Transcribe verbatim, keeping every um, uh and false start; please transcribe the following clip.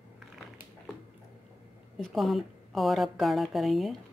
इसको हम और अब गाढ़ा करेंगे।